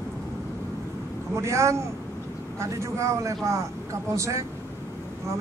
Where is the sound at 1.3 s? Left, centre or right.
Right.